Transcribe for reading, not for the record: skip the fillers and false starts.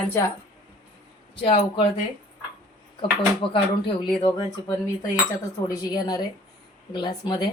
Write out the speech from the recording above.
चहा चहा उकळते, cup beep काढून ठेवली दोघांची पण. मी तर याच्यातच थोडीशी घेणार आहे ग्लासमध्ये.